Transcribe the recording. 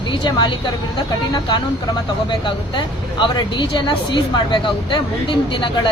DJ ಮಾಲೀಕರ ವಿರುದ್ಧ ಕಠಿಣ ಕಾನೂನು ಕ್ರಮ ತಗೋಬೇಕಾಗುತ್ತೆ. ಅವರ ಡಿಜೆನ ಸೀಸ್ ಮಾಡಬೇಕಾಗುತ್ತೆ ಮುಂದಿನ ದಿನಗಳಲ್ಲಿ.